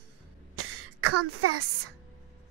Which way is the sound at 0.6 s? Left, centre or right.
Right.